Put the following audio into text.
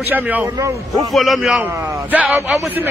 Wohwɛ me ɔho, wo follow me ɔho sɛ ɔmo si me.